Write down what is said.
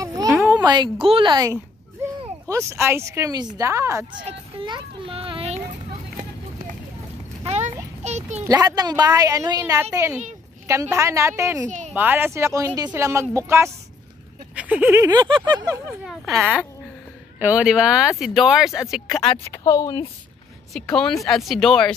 Oh my gulay. Whose ice cream is that? It's not mine. I was eating. Lahat ng bahay, anuhin natin. Kantahan natin. Bahala sila kung hindi sila magbukas. Ha? Oh, di ba? Si Doors at si Cones. Si Cones at si Doors.